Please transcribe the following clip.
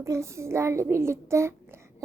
Bugün sizlerle birlikte.